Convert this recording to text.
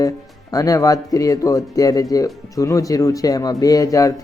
અને વાત કરીએ તો અત્યારે જે જૂનું જીરું છે એમાં 2000.